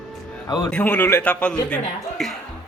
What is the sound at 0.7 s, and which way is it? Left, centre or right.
A man's voice, centre.